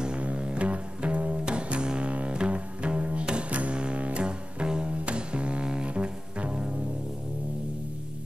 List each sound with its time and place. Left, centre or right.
0.4 s double bass: right